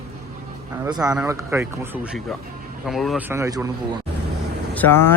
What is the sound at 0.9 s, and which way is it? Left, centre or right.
Speech, centre.